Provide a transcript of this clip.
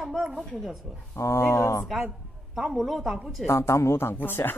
没公交车。哦。那个自家荡马路荡过去。荡马路荡过去。